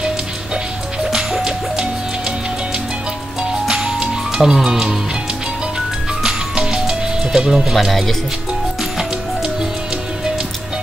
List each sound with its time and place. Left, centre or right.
1.1 s music: centre
3.6 s music: centre
6.2 s music: centre
7.7 s speech: centre